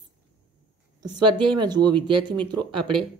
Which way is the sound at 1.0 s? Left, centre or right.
Centre.